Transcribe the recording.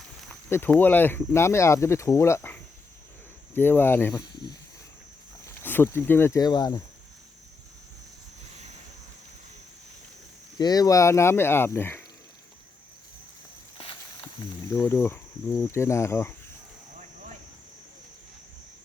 ไปถูอะไร น้ำไม่อาบจะไปถูละ เจวาเนี่ย สุดจริงๆเลยเจวาเนี่ย เจวาน้ำไม่อาบเนี่ย ดูดูดูเจนาเขา